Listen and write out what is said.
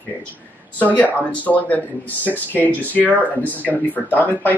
Cage. So yeah, I'm installing them in these 6 cages here, and this is going to be for diamond